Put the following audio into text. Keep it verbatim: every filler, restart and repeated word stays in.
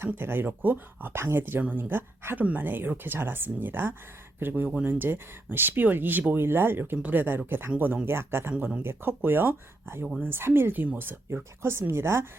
상태가 이렇고 어, 방에 들여놓으니까 하루 만에 이렇게 자랐습니다. 그리고 요거는 이제 십이월 이십오일 날 이렇게 물에다 이렇게 담궈 놓은 게 아까 담궈 놓은 게 컸고요. 아, 요거는 삼 일 뒤 모습 이렇게 컸습니다.